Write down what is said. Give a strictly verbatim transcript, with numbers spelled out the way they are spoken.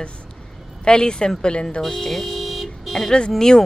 Fairly simple in those days, and it was new.